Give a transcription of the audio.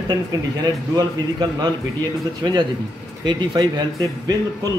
10 condition ہے، dual physical naan PTA، 256 GB, 85 health ہے، بالکل۔